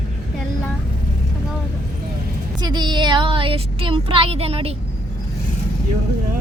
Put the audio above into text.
ಎಲ್ಲ ತಗೋಬೋದು. ಇದು ಎಷ್ಟು ಇಂಪ್ರೂವ್ ಆಗಿದೆ ನೋಡಿ.